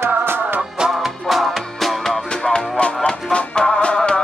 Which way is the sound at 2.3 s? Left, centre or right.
Centre.